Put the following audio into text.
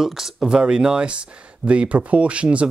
Looks very nice. The proportions of